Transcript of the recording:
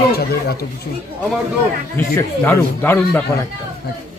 বাচ্চাদের এত কিছু। নিশ্চয়ই দারুণ দারুণ ব্যাপার একটা।